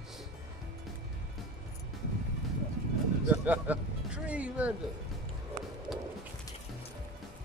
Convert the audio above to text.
Tremendous.